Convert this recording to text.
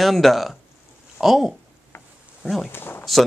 Oh, really? So